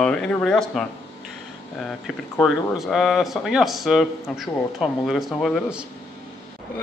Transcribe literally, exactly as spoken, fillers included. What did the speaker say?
And everybody else know. Uh, peppered corydoras are something else, so I'm sure Tom will let us know what that is.